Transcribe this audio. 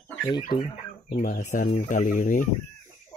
Ya, itu pembahasan kali ini.